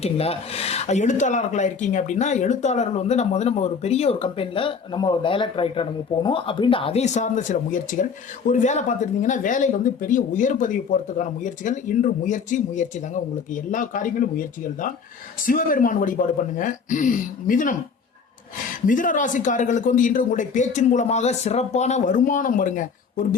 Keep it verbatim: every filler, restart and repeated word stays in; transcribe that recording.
ஓகேங்களா? எழுத்தாளர்களாக இருக்கீங்க அப்படின்னா எழுத்தாளர்கள் வந்து நம்ம வந்து நம்ம ஒரு பெரிய ஒரு கம்பெனியில் நம்ம டயலாக் ரைட்டராக நம்ம போகணும் அப்படின்ட்டு அதை சார்ந்த சில முயற்சிகள். ஒரு வேலை பார்த்துருந்தீங்கன்னா வேலையில் வந்து பெரிய உயர் பதவி போகிறதுக்கான முயற்சிகள். இன்று முயற்சி முயற்சி தாங்க உங்களுக்கு எல்லா காரியங்களும் முயற்சிகள் தான். சிவபெருமான் வழிபாடு பண்ணுங்க. மிதுனம் மிதுன ராசிக்காரர்களுக்கு வந்து இன்று உங்களுடைய பேச்சின் மூலமாக சிறப்பான வருமானம் வருங்க. ஒரு.